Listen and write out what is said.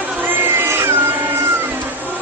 (no speech)